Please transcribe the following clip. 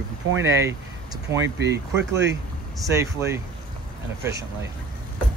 From point A to point B quickly, safely, and efficiently.